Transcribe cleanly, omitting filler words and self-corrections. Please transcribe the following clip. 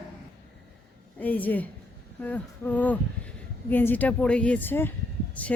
এই যে ও গেঞ্জিটা পড়ে গিয়েছে।